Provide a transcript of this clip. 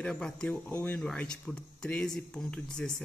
Bateu Owen Wright por 13.17.